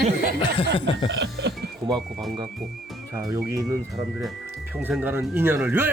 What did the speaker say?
고맙고 반갑고, 자, 여기 있는 사람들의 평생 가는 인연을 위하여.